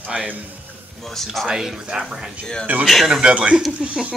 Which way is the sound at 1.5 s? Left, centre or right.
Centre.